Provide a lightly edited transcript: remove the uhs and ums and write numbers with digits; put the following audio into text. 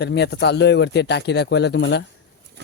तर मी आता चाललो आहे वरती टाकी दाखवायला तुम्हाला.